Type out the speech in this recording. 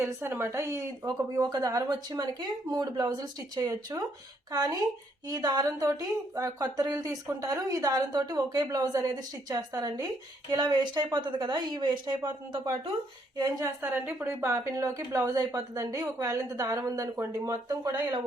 తెలుసు అనమాట. ఈ ఒక దారం వచ్చి మనకి 3 బ్లౌజులు స్టిచ్ చేయొచ్చు. కానీ ఈ దారంతో కొత్త రీల్ తీసుకుంటారు, ఈ దారంతో ఒకే బ్లౌజ్ అనేది స్టిచ్ చేస్తారండి. ఇలా వేస్ట్ అయిపోతుంది కదా. ఈ వేస్ట్ అయిపోతుంతో పాటు ఏం చేస్తారంటే ఇప్పుడు ఈ బాపిన్లోకి బ్లౌజ్ అయిపోతుందండి. ఒకవేళ ఇంత దారం ఉందనుకోండి, మొత్తం కూడా ఇలా.